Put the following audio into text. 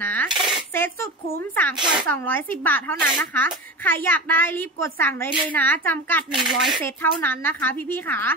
นะเซตสุดคุ้ม3ขวด210 บาทเท่านั้นนะคะ ใครอยากได้รีบกดสั่งได้เลยนะจำกัด100เซตเท่านั้นนะคะพี่ๆค่ะ